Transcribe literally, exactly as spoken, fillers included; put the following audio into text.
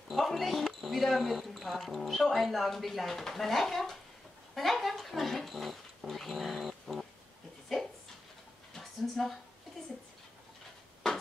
Hoffentlich wieder mit ein paar Show-Einlagen begleitet. Malaika, Malaika, komm mal rein. Prima. Bitte sitz. Machst du uns noch? Bitte sitz.